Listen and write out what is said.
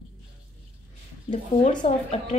The force of attraction.